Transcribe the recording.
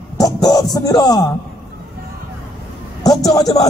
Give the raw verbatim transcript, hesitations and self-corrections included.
독도 없습니다. 걱정하지 마세요.